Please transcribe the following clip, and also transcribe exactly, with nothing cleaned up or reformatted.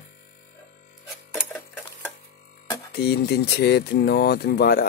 तीन तीन छः तीन नौ तीन बारह।